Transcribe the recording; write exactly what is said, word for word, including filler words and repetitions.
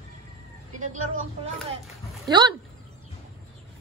Pinaglaruan ko lang eh. Yun!